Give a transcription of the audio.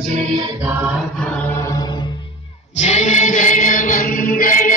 जय गाथा। जनगण मंगल।